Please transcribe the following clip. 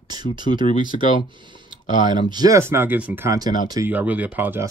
2, 3 weeks ago. And I'm just now getting some content out to you. I really apologize.